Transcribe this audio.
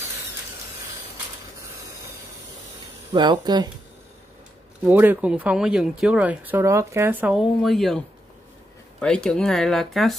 Và ok, Vũ Điêu Cuồng Phong mới dừng trước rồi, sau đó cá sấu mới dừng. Vậy trận này là cá.